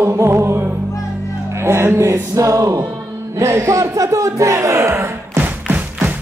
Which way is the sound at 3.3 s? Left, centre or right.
Right.